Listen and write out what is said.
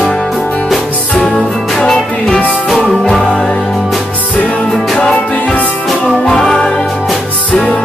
The silver cup is full of wine. The silver cup is full of wine. The silver